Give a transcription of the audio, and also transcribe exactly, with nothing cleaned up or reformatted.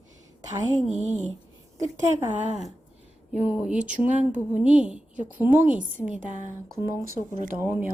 다행히 끝에가 요 이 중앙 부분이 이게 구멍이 있습니다. 구멍 속으로 넣으면.